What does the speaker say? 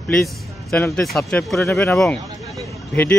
Please চ্যানেলটি subscribe করে নেবেন এবং ভিডিও।